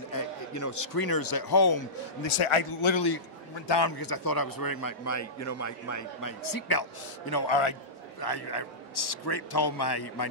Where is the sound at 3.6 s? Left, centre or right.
Left.